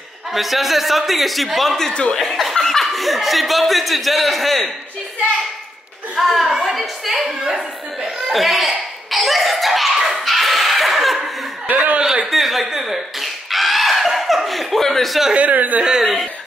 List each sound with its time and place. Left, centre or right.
0.3 s speech: centre
6.1 s a child's voice: centre
6.7 s a sound: centre
7.2 s chuckle: centre
8.3 s speech: centre
10.1 s a sound: centre
11.6 s speech: right
12.3 s speech: centre
15.3 s speech: right
16.0 s speech: centre